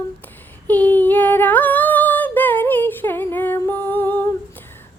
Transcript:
ఇయ్యరా దర్శనము.